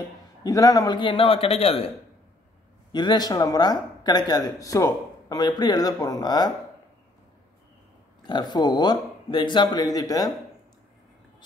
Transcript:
இதெல்லாம் நம்மளுக்கு என்னவா கிடைக்காது? இர்ரேஷனல் நம்பராக கிடைக்காது. ஸோ நம்ம எப்படி எழுத போகிறோம்னா, therefore இந்த எக்ஸாம்பிள் எழுதிட்டு.